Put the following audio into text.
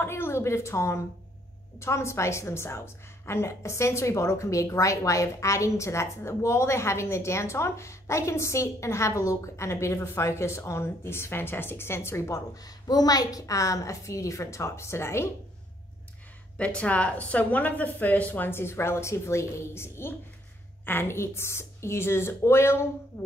Need a little bit of time and space for themselves. And a sensory bottle can be a great way of adding to that, so that while they're having their downtime, they can sit and have a look and a bit of a focus on this fantastic sensory bottle. We'll make a few different types today. But so one of the first ones is relatively easy, and it uses oil,